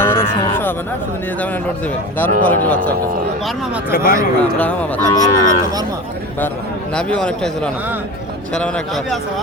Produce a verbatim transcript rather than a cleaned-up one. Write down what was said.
সমস্যা হবে না, শুধু নিয়ে যাবেন আর লোড দেবেন। দারুণ কোয়ালিটির বাচ্চা একটা। বার্মা বাচ্চা। ব্রাহ্মা বাচ্চা। বার্মা বাচ্চা, বার্মা। বার্মা। নাভিও অনেকটাই ঝোলানো, সেরা একটা বাচ্চা।